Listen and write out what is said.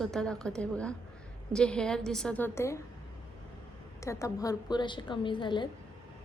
स्वतः दाखवते बघा, जे हेअर दिसत होते ते आता भरपूर असे कमी झालेत.